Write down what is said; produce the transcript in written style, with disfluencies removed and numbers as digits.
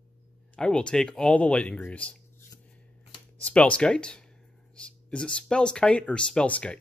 I will take all the Lightning Greaves. Spellskite. Is it Spellskite or Spellskite?